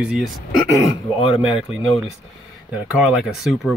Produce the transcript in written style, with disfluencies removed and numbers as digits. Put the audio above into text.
Enthusiasts will automatically notice that a car like a Supra